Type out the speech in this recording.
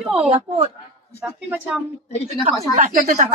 Takut. Tapi macam tengah kuat sakit. Kata tak.